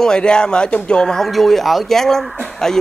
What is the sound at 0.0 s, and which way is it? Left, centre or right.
Speech, centre.